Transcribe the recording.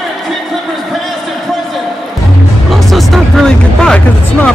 Also, it's not really goodbye because it's not.